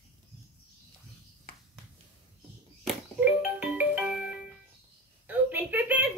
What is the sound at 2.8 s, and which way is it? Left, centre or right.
Music, centre.